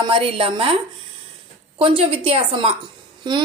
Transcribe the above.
மாதிரி இல்லாமல் கொஞ்சம் வித்தியாசமாக.